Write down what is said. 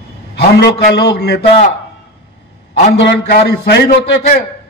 हम लोग का लोग नेता आंदोलनकारी शहीद होते थे।